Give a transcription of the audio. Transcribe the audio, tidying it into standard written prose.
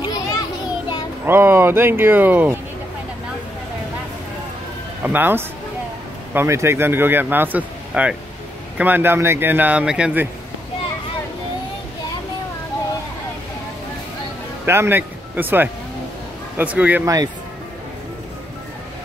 Oh, thank you. I need to find a mouse for their laptop. A mouse? Yeah. Want me to take them to go get mouses? All right. Come on, Dominic and Mackenzie. Dominic, this way. Let's go get mice.